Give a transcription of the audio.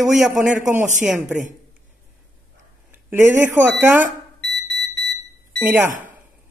Voy a poner como siempre. Le dejo acá, mirá.